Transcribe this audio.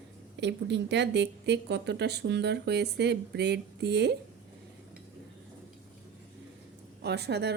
এই পুডিংটা দেখতে কতটা সুন্দর হয়েছে ব্রেড দিয়ে, অসাধারণ।